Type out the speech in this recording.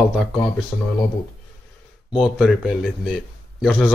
Huoltaa kaapissa noin loput moottoripellit, niin jos ne